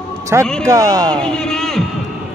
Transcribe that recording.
छक्का।